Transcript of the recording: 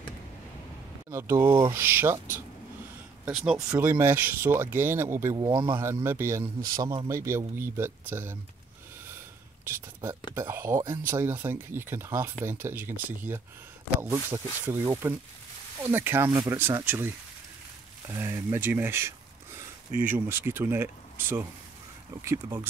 Inner door shut. It's not fully mesh, so again it will be warmer, and maybe in the summer might be a wee bit, just a bit hot inside. I think you can half vent it, as you can see here. That looks like it's fully open on the camera, but it's actually midgie mesh, the usual mosquito net, so it'll keep the bugs.